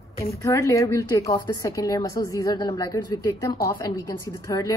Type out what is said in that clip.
In the third layer, we'll take off the second layer muscles. These are the lumbricoids. We take them off and we can see the third layer.